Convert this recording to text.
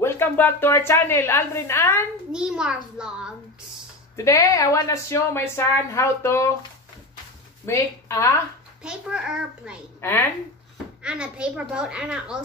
Welcome back to our channel, Aldrin and Nemar Vlogs. Today, I wanna show my son how to make a paper airplane and a paper boat, and I